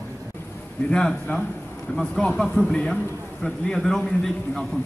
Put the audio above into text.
Med rädsla, där man skapar problem för att leda dem i en riktning av kontroll.